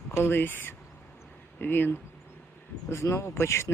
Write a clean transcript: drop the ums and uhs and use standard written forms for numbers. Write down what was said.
Колись він знову почне.